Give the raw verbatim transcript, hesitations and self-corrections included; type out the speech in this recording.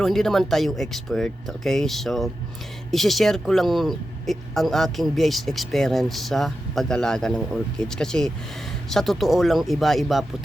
Hindi naman tayo expert, okay? So, isi-share ko lang ang aking best experience sa pag-alaga ng orchids kasi sa totoo lang, iba-iba po.